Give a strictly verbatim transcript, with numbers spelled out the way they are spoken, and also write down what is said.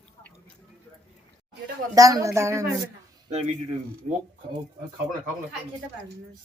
দাঁড়া না, দাঁড়া না। না, ভিডিওটা ও খাবো না, খাবো না। খেতে পারবে না।